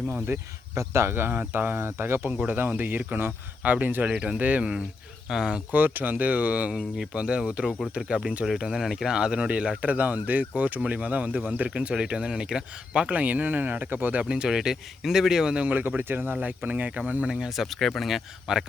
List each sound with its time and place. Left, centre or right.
0.1 s speech: right
2.5 s speech: right; by 5.6 s centre
5.7 s speech: right
8.4 s speech: centre
13.1 s speech: right
14.2 s speech: centre
15.6 s speech: right
17.5 s speech: centre
18.5 s speech: centre